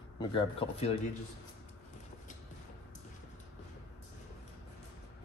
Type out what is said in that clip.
Let me grab a couple feeler gauges.